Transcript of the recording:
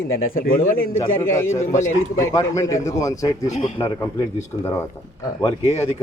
అసలు గొడవలు ఎందుకు జరిగాయి? మిమ్మల్ని ఎందుకు బయటకు డిపార్ట్మెంట్ ఎందుకు వన్ సైడ్ తీసుకుంటున్నారు? కంప్లైంట్ తీసుకున్న తర్వాత వాళ్ళకి ఏ అధికారం?